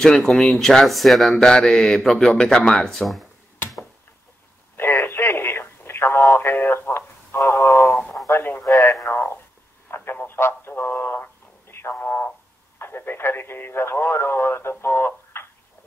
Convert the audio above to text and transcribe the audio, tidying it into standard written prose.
Cominciasse ad andare proprio a metà marzo. Sì, diciamo che ho svolto un bel inverno, abbiamo fatto, diciamo, dei bei carichi di lavoro, dopo.